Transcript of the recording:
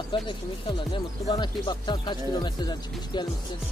Kardeşim inşallah ne mutlu bana ki bak ta kaç kilometreden çıkmış gelmişsin.